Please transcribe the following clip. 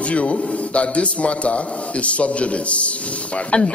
View that this matter is sub judice. And